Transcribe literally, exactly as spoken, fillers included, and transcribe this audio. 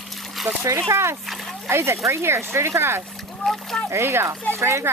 Go straight across. Isaac, right here, straight across. There you go. Straight across.